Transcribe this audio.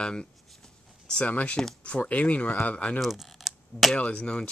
So I'm actually, for Alienware, I know Dell is known